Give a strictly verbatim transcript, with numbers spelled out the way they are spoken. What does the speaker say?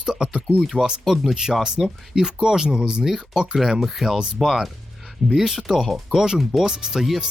Атакують вас одночасно, і в кожного з них окремий health bar. Більше того, кожен бос стає.